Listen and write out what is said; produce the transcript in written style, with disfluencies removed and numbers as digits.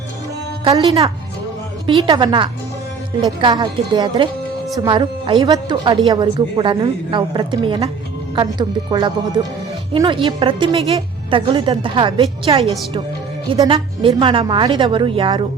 ಕಲ್ಲಿನ ಪೀಠವನ್ನು ಲೆಕ್ಕ ಹಾಕಿದ್ದೇ ಆದರೆ ಸುಮಾರು 50 ಅಡಿಯವರೆಗೂ ಕೂಡ ನಾವು ಪ್ರತಿಮೆಯನ್ನು ಕಣ್ತುಂಬಿಕೊಳ್ಳಬಹುದು. ಇನ್ನು ಈ ಪ್ರತಿಮೆಗೆ ತಗುಲಿದಂತಹ ವೆಚ್ಚ ಎಷ್ಟು, ಇದನ್ನು ನಿರ್ಮಾಣ ಮಾಡಿದವರು ಯಾರು?